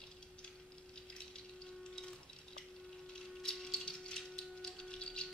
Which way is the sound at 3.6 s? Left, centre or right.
Centre.